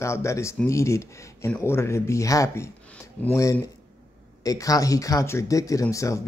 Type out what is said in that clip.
That is needed in order to be happy, when he contradicted himself.